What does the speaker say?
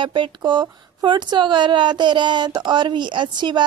पेट को फूड्स वगैरह दे रहे हैं तो और भी अच्छी बात।